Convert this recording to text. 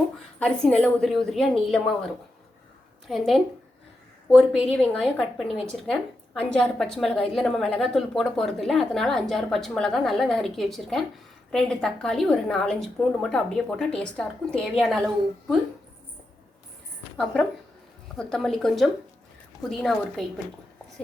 அரிசி நல்லா உதிரி உதிரியாக நீளமாக வரும். அண்ட் then ஒரு பெரிய வெங்காயம் கட் பண்ணி வச்சுருக்கேன். 5-6 பச்சை மிளகாய். இதில் நம்ம மிளகாத்தூள் போட போகிறது இல்லை, அதனால் 5-6 பச்சை மிளகாய் நல்லா நறுக்கி வச்சுருக்கேன். 2 தக்காளி, ஒரு 4-5 பூண்டு மட்டும் அப்படியே போட்டால் டேஸ்ட்டாக இருக்கும். தேவையான அளவு உப்பு, அப்புறம் கொத்தமல்லி கொஞ்சம், புதினா ஒரு கைப்பிடி.